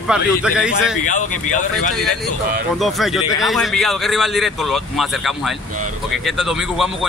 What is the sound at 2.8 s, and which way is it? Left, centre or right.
Speech, centre.